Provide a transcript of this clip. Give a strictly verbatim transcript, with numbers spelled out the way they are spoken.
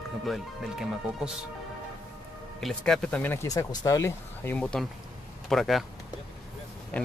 Por ejemplo, del, del quemacocos. El escape también aquí es ajustable. Hay un botón por acá. En